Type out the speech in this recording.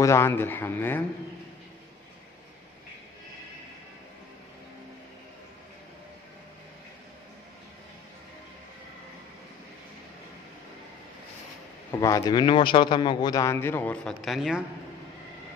موجودة عندي الحمام. وبعد منه مباشرة موجودة عندي الغرفة التانية.